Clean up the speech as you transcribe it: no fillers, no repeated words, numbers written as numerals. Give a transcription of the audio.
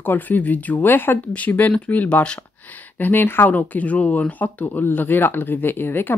الكل في فيديو واحد باش يبان طويل برشا. لهنا نحاولوا كي نجو نحطوا الغراء الغذائي هذاك.